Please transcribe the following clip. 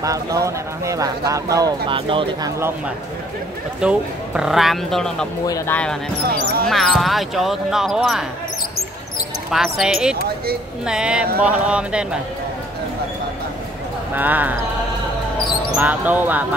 បាល់ដូអ្នកនរគ្នាបាទបាល់ដូបាល់ដូទៅខាងឡុងបាទបន្ទុ5-11ដដែលបាទអ្នកនរគ្នាមកហើយចូលថ្នាក់ហួរប៉ាសេអ៊ីតណែបោះល្អមែនទែនបាទបាទបាល់ដូបាទ។